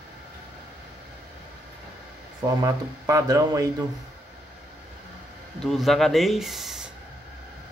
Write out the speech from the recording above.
Formato padrão aí dos HDs.